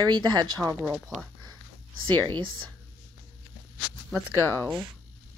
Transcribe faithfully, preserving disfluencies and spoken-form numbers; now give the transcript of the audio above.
Larry the Hedgehog roleplay series. Let's go.